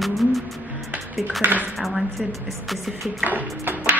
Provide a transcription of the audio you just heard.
Because I wanted a specific.